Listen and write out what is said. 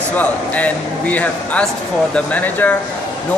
As well. And we have asked for the manager. No.